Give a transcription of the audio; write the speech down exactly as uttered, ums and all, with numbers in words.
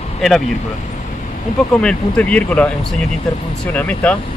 È la virgola. Un po' come il punto e virgola è un segno di interpunzione a metà.